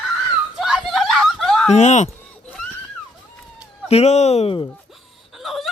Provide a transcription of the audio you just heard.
Twg? Twg lawm?